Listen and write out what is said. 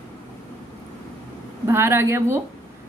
बाहर आ गया वो।